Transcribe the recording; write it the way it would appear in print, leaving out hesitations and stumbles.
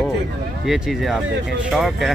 ये चीज़ें आप देखें, शौक है।